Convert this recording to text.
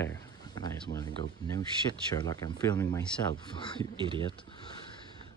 And I just want to go, no shit, Sherlock, I'm filming myself, you idiot.